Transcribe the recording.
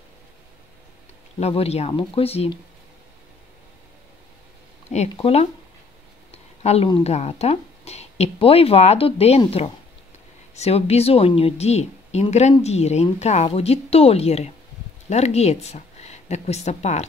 Lavoriamo così, eccola allungata, e poi vado dentro. Se ho bisogno di ingrandire in cavo, di togliere larghezza da questa parte.